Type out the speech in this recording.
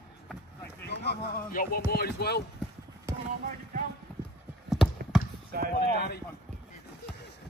You got one wide as well. Come on, make it count. Save.